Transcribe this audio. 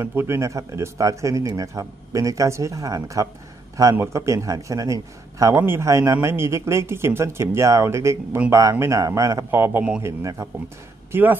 วันพุธด้วยนะครับ เดี๋ยวสตาร์ทเครื่องนิดหนึ่งนะครับ เป็นนาฬิกาใช้ถ่านครับถ่านหมดก็เปลี่ยนถ่านแค่นั้นเอง ถามว่ามีพรายน้ำไหมมีเล็กๆที่เข็มสั้นเข็มยาวเล็กๆบางๆไม่หนามากนะครับ พอมองเห็นนะครับผมพี่ว่า